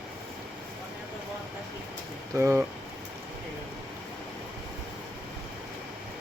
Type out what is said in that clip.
তো।